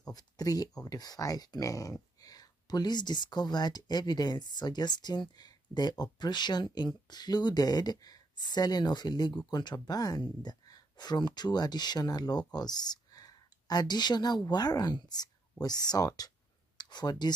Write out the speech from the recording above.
Of three of the five men. Police discovered evidence suggesting the operation included selling of illegal contraband from two additional lockers. Additional warrants were sought for these.